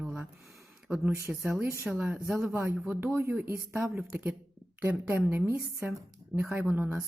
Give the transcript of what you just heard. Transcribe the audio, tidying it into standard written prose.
Одну ще залишила, заливаю водою і ставлю в таке темне місце, нехай воно у нас.